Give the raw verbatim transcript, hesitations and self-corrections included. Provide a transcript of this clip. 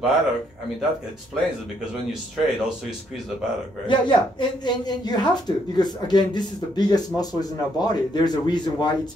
Buttock, I mean, that explains it, because when you straight, also you squeeze the buttock, right? Yeah, yeah, and, and, and you have to, because again, this is the biggest muscles in our body. There's a reason why it's